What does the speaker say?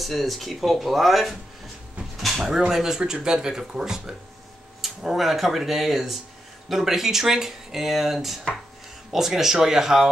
This is Keep Hope Alive. My real name is Richard Vedvik, of course, but what we're going to cover today is a little bit of heat shrink, and I'm also going to show you how